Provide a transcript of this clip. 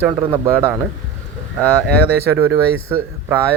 ുകൊണ്ടിരുന്ന ബേർഡാണ്. ഏകദേശം ഒരു വയസ്സ് പ്രായം.